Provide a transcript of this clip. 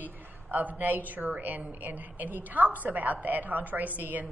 Of nature, and he talks about that, Hans Tracy, in